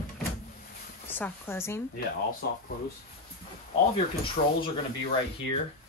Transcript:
Soft closing. Yeah, all soft close. All of your controls are going to be right here.